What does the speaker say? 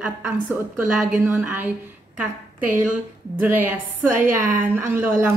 At ang suot ko lagi noon ay cocktail dress. Ayan, ang lola.